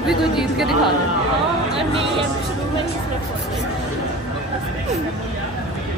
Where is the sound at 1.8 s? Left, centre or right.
Centre.